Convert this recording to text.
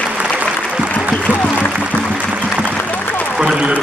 冠军。